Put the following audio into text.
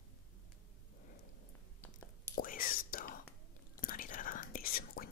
Questo non idrata tantissimo, quindi.